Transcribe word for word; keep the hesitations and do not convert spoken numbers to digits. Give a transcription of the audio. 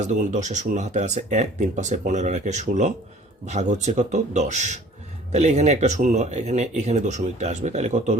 দুগুণ দশে শূন্য, হাতে আছে এক, তিন পাঁচে পনেরো, একে ষোলো, ভাগ হচ্ছে কত? দশ। তাহলে এখানে একটা শূন্য, এখানে এখানে দশমিকটা আসবে, তাহলে কত হবে?